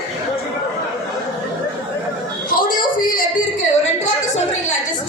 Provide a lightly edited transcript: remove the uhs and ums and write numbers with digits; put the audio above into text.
How do you feel? எப்படி இருக்கு? ஒரு ரெண்டு வார்த்தை சொல்றீங்களா? ஜஸ்ட்.